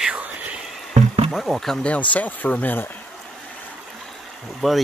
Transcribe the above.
Might want to come down south for a minute. Old buddy.